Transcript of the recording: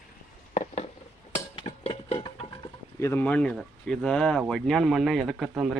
ಇದು ಮಣ್ಣು, ಇದು ಒಡ್ನ್ಯಾನ ಮಣ್ಣು. ಎದಕ್ಕತ್ತಂದ್ರೆ.